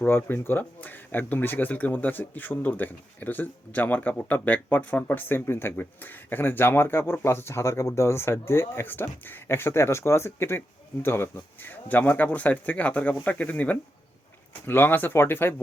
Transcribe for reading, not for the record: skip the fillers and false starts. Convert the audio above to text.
Floral print করা, একদম ঋষিকা সিল্কের মধ্যে আছে। কি সুন্দর দেখেন। এটা হচ্ছে জামার কাপড়টা, back part front part same print থাকবে। এখানে জামার কাপড় প্লাস হচ্ছে হাতার কাপড় দেওয়া আছে সাইড দিয়ে এক্সট্রা, একসাথে অ্যাটাচ করা আছে, কেটে নিতে হবে আপনার। জামার কাপড় সাইড থেকে হাতার কাপড়টা কেটে নেবেন। লং আছে 45।